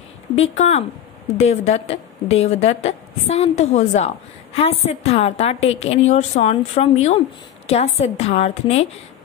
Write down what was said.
Be calm Devdutt, Devdutt शांत हो जाओ। Has Siddhartha taken your son from you? क्या सिद्धार्थ ने